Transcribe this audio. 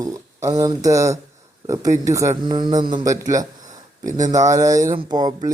അങ്ങനത്തെ റിപ്പീറ്റ് കണ്ടൊന്നും പറ്റില്ല. പിന്നെ 4000 പോപ്പുലർ.